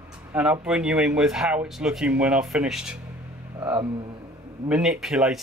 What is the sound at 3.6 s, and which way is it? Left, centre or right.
Speech, centre.